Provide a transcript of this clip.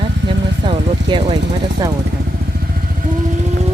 ยามมื้อเช้ารถแก่อ้อยมาแต่เช้าค่ะ